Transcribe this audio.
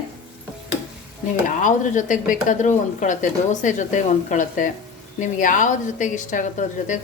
ನೀವು ಯಾವುದ್ರ ಜೊತೆಗೆ ಬೇಕಾದರೂ ಹೊಂದ್ಕೊಳ್ಳುತ್ತೆ, ದೋಸೆ ಜೊತೆಗೆ ಹೊಂದ್ಕೊಳ್ಳುತ್ತೆ. ನಿಮ್ಗೆ ಯಾವ್ದ್ರ ಜೊತೆಗೆ ಇಷ್ಟ ಆಗುತ್ತೋ ಅದ್ರ ಜೊತೆಗೆ.